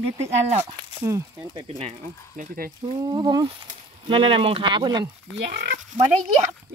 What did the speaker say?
ได้ตึกอันแล้ว งั้นไปเป็นหนาวได้ที่ไทย โอ้ พง นั่นๆๆ มองขาเพิ่นนั่น เหยียบ บ่ได้เหยียบ